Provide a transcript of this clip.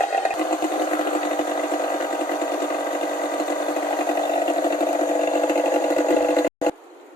(no speech)